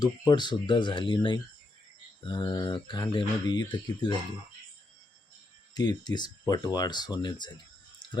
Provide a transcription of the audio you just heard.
दुप्पटसुद्धा झाली नाही. कांद्यामध्ये इथं किती झाली? 33 पट वाढ सोन्यात झाली.